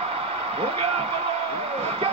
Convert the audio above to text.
Look out below!